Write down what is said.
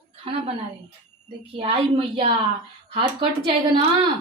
खाना बना रही। देखिए आई मैया, हाथ कट जाएगा ना।